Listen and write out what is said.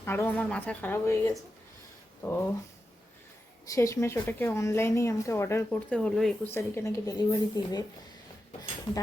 আরও আমার মাথা খারাপ হয়ে গেছে। তো শেষমেশ ওটাকে অনলাইনেই আমাকে অর্ডার করতে হলো। 21 তারিখে নাকি ডেলিভারি দিবে।